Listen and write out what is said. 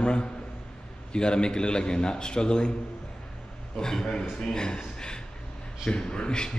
You got to make it look like you're not struggling. Oh, behind the scenes. Shit work.